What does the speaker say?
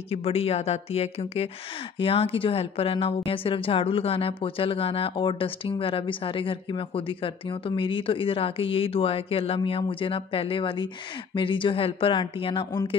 की बड़ी याद आती है, क्योंकि यहाँ की जो हेल्पर है ना वो सिर्फ झाड़ू लगाना है, पोछा लगाना है और डस्टिंग वगैरह भी सारे घर की मैं खुद ही करती हूँ। तो मेरी तो इधर आके यही दुआ है कि अल्लाह मियाँ मुझे ना पहले वाली मेरी जो हेल्पर आंटी है ना उनके।